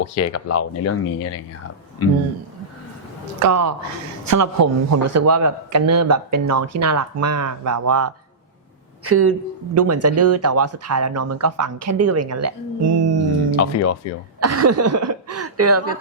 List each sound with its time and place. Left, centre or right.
0.0 s speech: left
3.4 s a man's voice: right
14.4 s a man's voice: right